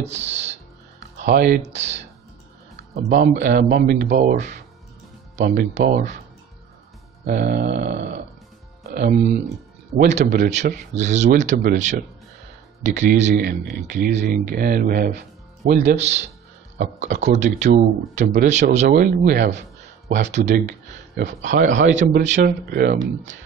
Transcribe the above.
Height, pumping power, well temperature. This is well temperature decreasing and increasing, and we have well depths according to temperature of the well. We have to dig. If high temperature.